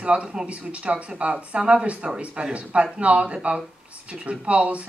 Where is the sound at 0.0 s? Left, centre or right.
Right.